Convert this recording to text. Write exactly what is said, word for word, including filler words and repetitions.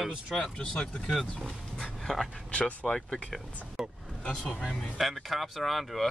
I was trapped, just like the kids. Just like the kids. That's what made me. And the cops are onto us.